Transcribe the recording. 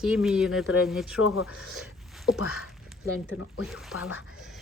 Хімії, не треба нічого. Опа, гляньте, ну, ой, впала.